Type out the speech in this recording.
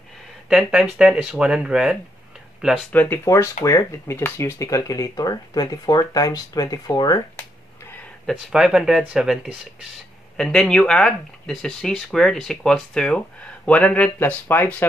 10 times 10 is 100 plus 24 squared. Let me just use the calculator. 24 times 24, that's 576. And then you add, this is c squared is equals to 100 plus 576.